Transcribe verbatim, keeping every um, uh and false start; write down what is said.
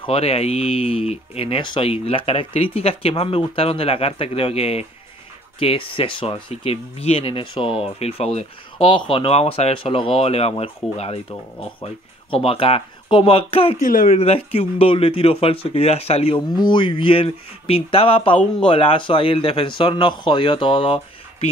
Ahí en eso. Y las características que más me gustaron de la carta creo que, que es eso. Así que vienen eso, Phil Foden. Ojo, no vamos a ver solo goles, vamos a ver jugada y todo. Ojo ahí. Como acá, como acá, que la verdad es que un doble tiro falso que ya salió muy bien. Pintaba para un golazo, ahí el defensor nos jodió todo.